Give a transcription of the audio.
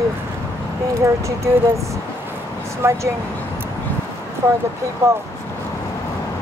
Be here to do this smudging for the people.